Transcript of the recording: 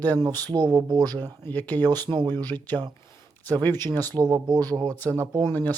Денно в Слово Боже, яке є основою життя. Це вивчення Слова Божого, це наповнення.